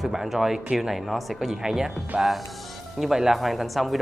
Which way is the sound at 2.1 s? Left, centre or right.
Right.